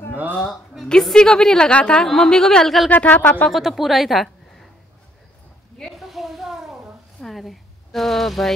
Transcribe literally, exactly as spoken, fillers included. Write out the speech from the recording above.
किसी को भी नहीं लगा था, मम्मी को भी हल्का हल्का था, पापा को तो पूरा ही था। अरे तो भाई।